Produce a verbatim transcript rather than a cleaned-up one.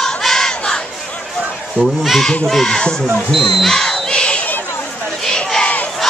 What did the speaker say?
The Rams will take it to seven ten.